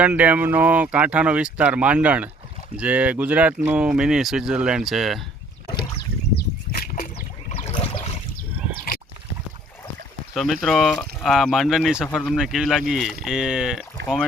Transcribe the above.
ડેમનો કાંઠાનો વિસ્તાર માંડણ, જે ગુજરાતનું મિની સ્વિટ્ઝરલેન્ડ છે. તો મિત્રો, આ માંડણની સફર તમને કેવી લાગી એ કોમેન્ટ.